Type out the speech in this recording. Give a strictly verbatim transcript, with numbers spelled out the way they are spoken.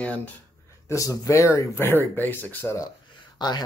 And this is a very, very basic setup. I have.